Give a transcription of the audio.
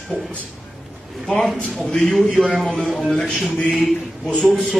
Spot. Part of the EU EOM on election day was also